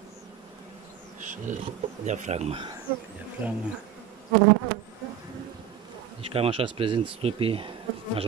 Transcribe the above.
Și diafragma. Diafragma. Deci cam așa se prezintă stupii.